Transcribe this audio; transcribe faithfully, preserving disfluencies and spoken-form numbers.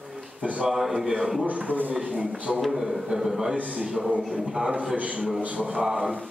Das war in der ursprünglichen Zone der Beweissicherung im Planfeststellungsverfahren.